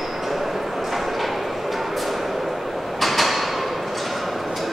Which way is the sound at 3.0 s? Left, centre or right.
Centre.